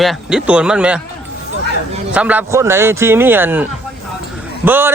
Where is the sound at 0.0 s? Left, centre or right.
Centre.